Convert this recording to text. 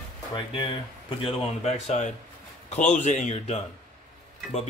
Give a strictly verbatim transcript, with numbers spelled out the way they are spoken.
Right there. Put the other one on the back side. Close it and you're done. But